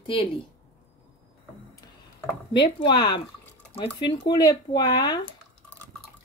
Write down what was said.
Li. Men pwa a, mwen fin koule pwa a.